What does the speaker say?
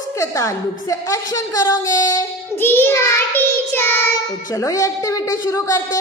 उसके ताल्लुक से एक्शन करोगे। जी हाँ टीचर। तो चलो ये एक्टिविटी शुरू करते।